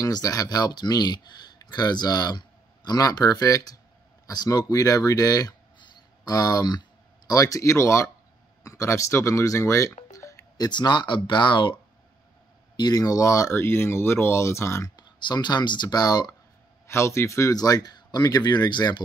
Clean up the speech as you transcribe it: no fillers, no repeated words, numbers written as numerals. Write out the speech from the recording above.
Things that have helped me, because I'm not perfect. I smoke weed every day. I like to eat a lot, but I've still been losing weight. It's not about eating a lot or eating a little all the time. Sometimes it's about healthy foods. Like, let me give you an example.